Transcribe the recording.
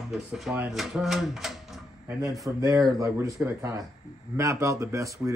The supply and return. And then from there, like, we're just gonna kind of map out the best way.